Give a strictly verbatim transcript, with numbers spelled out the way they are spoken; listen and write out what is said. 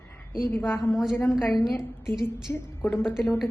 ഈ വിവാഹമോചനം കഴിഞ്ഞ് തിരിച്ച് കുടുംബത്തിലോട്ട്.